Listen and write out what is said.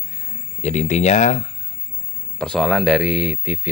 Jadi intinya persoalan dari TV.